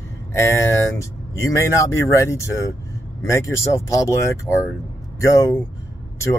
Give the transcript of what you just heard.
And you may not be ready to make yourself public or go to a